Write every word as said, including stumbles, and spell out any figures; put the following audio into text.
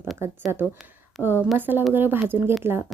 स्वयंपाकात जातो. मसाला वगैरे भाजून घेतला.